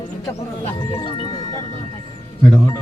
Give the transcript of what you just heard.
Madam.